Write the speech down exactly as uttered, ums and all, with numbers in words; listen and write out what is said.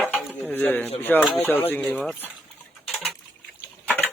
এই যে বিশাল বিশাল চিংড়ি মাছ।